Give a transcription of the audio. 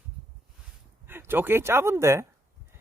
조금 짧은데?